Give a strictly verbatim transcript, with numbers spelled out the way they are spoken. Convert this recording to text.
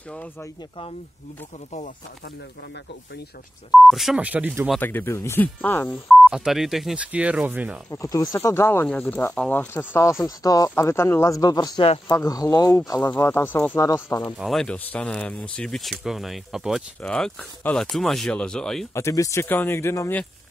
Chtěl zajít někam hluboko do toho lesa a tady nevypadáme jako úplný šašce. Proč to máš tady doma tak debilní? Nevím. A tady technicky je rovina. Jako tu by se to dalo někde, ale představil jsem si to, aby ten les byl prostě fakt hloub, ale vole, tam se moc nedostanem. Ale dostane, musíš být šikovnej. A pojď. Tak. Ale tu máš železo, aj. A ty bys čekal někde na mě.